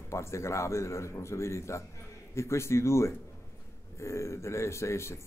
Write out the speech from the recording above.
Parte grave della responsabilità. E questi due delle SS.